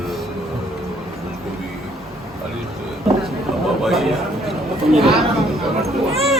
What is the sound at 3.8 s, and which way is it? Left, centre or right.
A man's voice, centre.